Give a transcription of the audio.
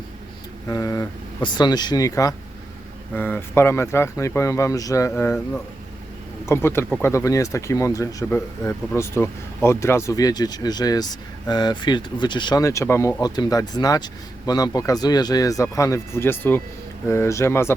Od strony silnika w parametrach. No i powiem Wam, że no, komputer pokładowy nie jest taki mądry, żeby po prostu od razu wiedzieć, że jest filtr wyczyszczony. Trzeba mu o tym dać znać, bo nam pokazuje, że jest zapchany w 20, że ma.